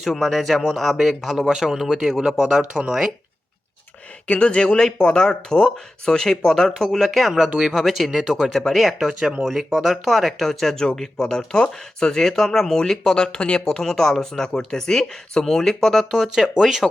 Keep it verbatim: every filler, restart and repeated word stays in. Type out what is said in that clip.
মানে যেমন আবেগ, ভালোবাসা, অনুভূতি, এগুলো পদার্থ নয়। কিন্তু যেগুলোই পদার্থ, সো সেই পদার্থগুলোকে আমরা দুইভাবে চিহ্নিত করতে পারি, একটা হচ্ছে মৌলিক পদার্থ আর একটা হচ্ছে যৌগিক পদার্থ। সো যেহেতু আমরা মৌলিক পদার্থ নিয়ে প্রথমত আলোচনা করতেছি, সো মৌলিক পদার্থ হচ্ছে ওই সকল।